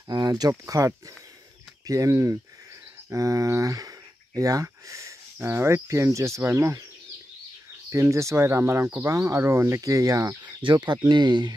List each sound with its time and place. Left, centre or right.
0.1 s speech: right
7.9 s speech: right
9.8 s speech: right
10.4 s speech: right